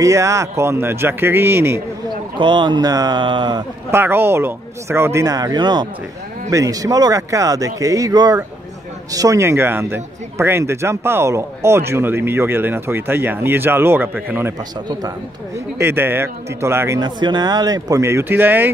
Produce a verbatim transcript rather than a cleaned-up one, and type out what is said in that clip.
A con Giaccherini, con uh, Parolo, straordinario, no? Sì. Benissimo, allora accade che Igor sogna in grande, prende Giampaolo, oggi uno dei migliori allenatori italiani, e già allora perché non è passato tanto, ed è titolare in nazionale, poi mi aiuti lei.